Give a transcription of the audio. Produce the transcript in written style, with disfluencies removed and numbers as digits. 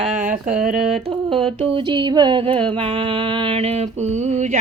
करतो तुझी भगवान पूजा.